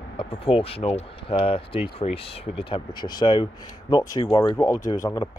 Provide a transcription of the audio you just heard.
A proportional decrease with the temperature, so not too worried. What I'll do is I'm going to